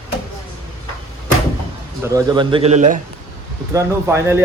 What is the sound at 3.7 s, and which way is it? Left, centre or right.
Speech, centre.